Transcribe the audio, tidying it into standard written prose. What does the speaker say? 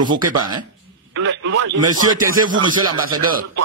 Provoquez pas, hein? Monsieur, taisez-vous, monsieur l'ambassadeur.